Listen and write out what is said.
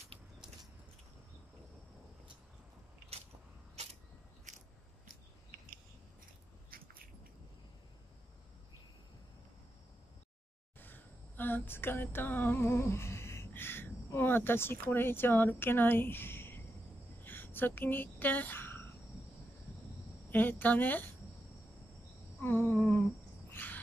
あ、疲れた。もう私これ以上歩けない。先に行って。え、ダメ？うん。